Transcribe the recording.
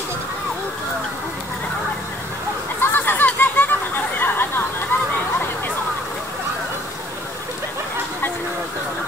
そうそうそうそう。